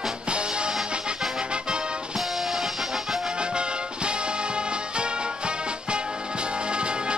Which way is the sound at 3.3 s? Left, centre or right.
Right.